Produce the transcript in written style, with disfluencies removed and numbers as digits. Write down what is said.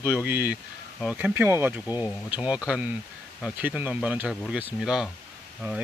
또 여기 캠핑 와가지고 정확한 K든 넘버는 잘 모르겠습니다.